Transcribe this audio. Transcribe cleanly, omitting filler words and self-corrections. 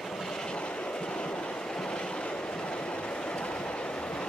(no speech)